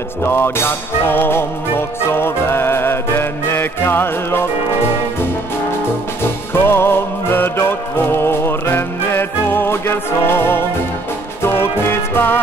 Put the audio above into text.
Dagar, om också världen är kall och vrång. Kommer dock våren med fågelsång, då knyts.